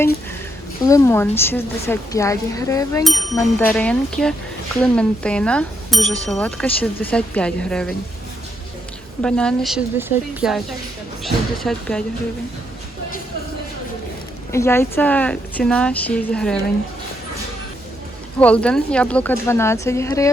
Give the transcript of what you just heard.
Лимон 65 гривень, мандаринки, клементина, дуже солодка, 65 гривень. Банани 65 гривень. Яйця ціна 6 гривень. Голден, яблука 12 гривень.